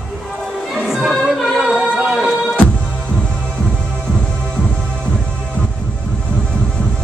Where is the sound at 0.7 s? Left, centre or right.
Centre.